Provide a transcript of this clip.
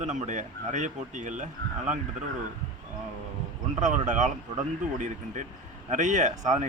நம்முடைய நிறைய போட்டிகளில் நான்லாம் கிட்டத்தட்ட ஒரு 1.5 வருட காலம் தொடர்ந்து ஓடி இருக்கின்றேன். நிறைய சாதனை.